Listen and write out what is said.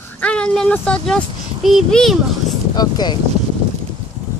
A donde nosotros vivimos. Ok.